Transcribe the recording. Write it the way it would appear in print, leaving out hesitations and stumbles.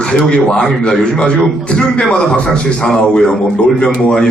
가요계 왕입니다. 요즘 아주 틀은 데마다 박상철 다 나오고요. 뭐 놀면 뭐하니.